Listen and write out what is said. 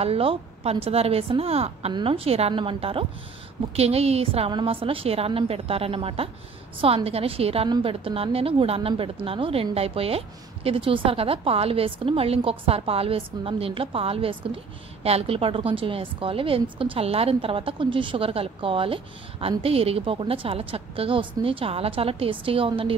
పాలలో పంచదార వేసిన అన్నం క్షీరాన్నం అంటారు. ముఖ్యంగా ఈ శ్రావణ మాసంలో క్షీరాన్నం పెడతారన్నమాట. సో అందుకని క్షీరాన్నం పెడుతున్నాను నేను, గుడాన్నం పెడుతున్నాను. రెండు అయిపోయాయి. ఇది చూసారు కదా, పాలు వేసుకుని మళ్ళీ ఇంకొకసారి పాలు వేసుకుందాం. దీంట్లో పాలు వేసుకుని యాలకుల పౌడర్ కొంచెం వేసుకోవాలి. వేసుకుని చల్లారిన తర్వాత కొంచెం షుగర్ కలుపుకోవాలి. అంతే, ఇరిగిపోకుండా చాలా చక్కగా వస్తుంది. చాలా చాలా టేస్టీగా ఉందండి.